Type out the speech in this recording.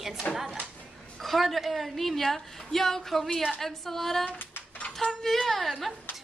Ensalada. Cuando era niña, yo comía ensalada también.